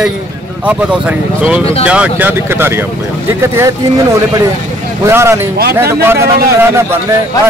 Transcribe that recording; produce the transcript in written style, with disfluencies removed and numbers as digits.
आप बताओ सर। ये तो क्या क्या दिक्कत आ रही है आपको? दिक्कत ये है, 3 दिन होने पड़े, कोई आ रहा नहीं, नहीं तो बारदाना मिल रहा ना भरने।